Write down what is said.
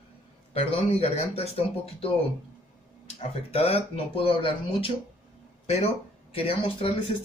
Perdón, mi garganta está un poquito afectada, no puedo hablar mucho, pero quería mostrarles este.